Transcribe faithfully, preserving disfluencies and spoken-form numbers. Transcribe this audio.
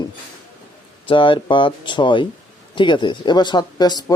চার পাঁচ ছয়, ঠিক আছে। এবার সাত প্যাচ।